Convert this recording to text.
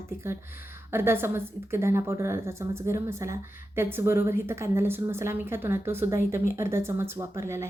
तिखट, अर्धा चमच इतकं धना पावडर, अर्धा चमच गरम मसाला. त्याचबरोबर इथं कांदा लसूण मसाला आम्ही खातो ना, तो सुद्धा इथं मी अर्धा चमच वापरलेला आहे.